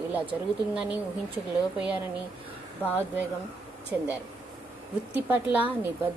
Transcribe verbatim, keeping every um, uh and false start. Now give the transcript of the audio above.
ఇలా జరుగుతుందని ఊహించలేకపోయానని భావోద్వేగం చెందారు. వృత్తి పట్ల నిబద్ధ.